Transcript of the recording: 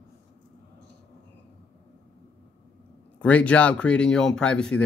Great job creating your own privacy there.